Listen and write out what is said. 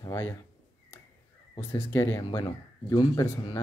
Vaya. ¿Ustedes qué harían? Bueno, yo en personal.